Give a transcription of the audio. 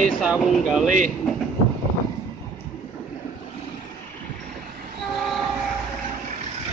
Sawunggalih.